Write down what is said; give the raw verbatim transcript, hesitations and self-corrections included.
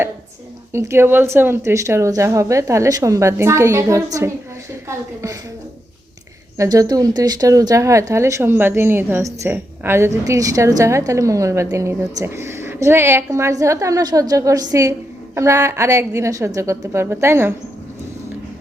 কেউ বলছে উনত্রিশটা রোজা হবে, তাহলে সোমবার দিনকে ঈদ হচ্ছে। না, যদি উনত্রিশটা রোজা হয় তাহলে সোমবার দিন ঈদ হচ্ছে, আর যদি তিরিশটা রোজা হয় তাহলে মঙ্গলবার দিন ঈদ হচ্ছে। আসলে এক মাস যেহেতু আমরা সহ্য করছি, আমরা আর একদিনও সহ্য করতে পারবো, তাই না?